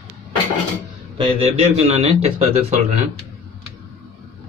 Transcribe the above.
இப்போ இது எப்படி இருக்குன்னு நான் டேஸ்ட் பார்த்து சொல்கிறேன்.